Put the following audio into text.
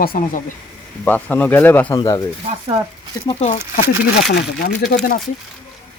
বাঁচানো যাবে। বাঁচানো গেলে বাঁচানো যাবে। বাচ্চা ঠিকমতো খাতে দিলে বাঁচানো যাবে। আমি যে কদিন আছি।